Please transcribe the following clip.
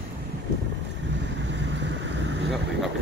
Exactly. That.